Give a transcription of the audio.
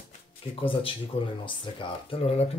che cosa ci dicono le nostre carte. Allora, la prima